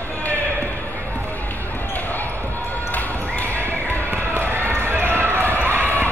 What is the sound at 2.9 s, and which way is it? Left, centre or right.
Basketball bounce, left.